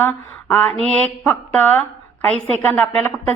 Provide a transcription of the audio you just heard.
आणि एक फक्त काही सेकंद आपल्याला फक्त.